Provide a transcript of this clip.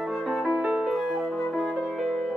(no speech)